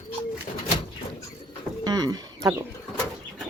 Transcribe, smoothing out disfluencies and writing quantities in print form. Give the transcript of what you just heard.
থাকো।